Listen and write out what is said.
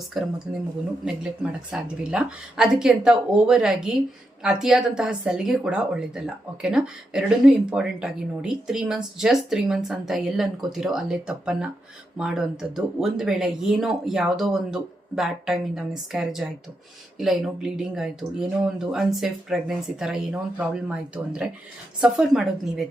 ಮೊದಲನೇ ಮಗುನು ನೆಗ್ಲೆಕ್ಟ್ ಮಾಡೋಕ್ಕೆ ಸಾಧ್ಯವಿಲ್ಲ. ಅದಕ್ಕೆ ಅಂತ ಓವರ್ ಆಗಿ ಅತಿಯಾದಂತಹ ಸಲಿಗೆ ಕೂಡ ಒಳ್ಳೇದಲ್ಲ, ಓಕೆನಾ? ಎರಡನ್ನೂ ಇಂಪಾರ್ಟೆಂಟ್ ಆಗಿ ನೋಡಿ. 3 months, just 3 months ಅಂತ ಎಲ್ಲಿ ಅನ್ಕೋತಿರೋ ಅಲ್ಲೇ ತಪ್ಪನ್ನು ಮಾಡುವಂಥದ್ದು. ಒಂದು ವೇಳೆ ಏನೋ ಯಾವುದೋ ಒಂದು ಬ್ಯಾಡ್ ಟೈಮಿಂದ ಮಿಸ್ಕ್ಯಾರೇಜ್ ಆಯಿತು, ಇಲ್ಲ ಏನೋ ಬ್ಲೀಡಿಂಗ್ ಆಯಿತು, ಏನೋ ಒಂದು ಅನ್ಸೇಫ್ ಪ್ರೆಗ್ನೆನ್ಸಿ ಥರ ಏನೋ ಒಂದು ಪ್ರಾಬ್ಲಮ್ ಆಯಿತು ಅಂದರೆ ಸಫರ್ ಮಾಡೋದು ನೀವೇ.